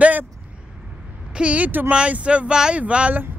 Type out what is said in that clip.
The key to my survival.